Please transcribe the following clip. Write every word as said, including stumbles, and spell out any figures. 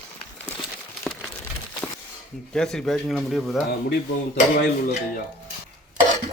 ம், கேசரி பேக்கிங்லாம் முடிய போதா? முடிப்போம் தருவாயில் உள்ளது ஐயா.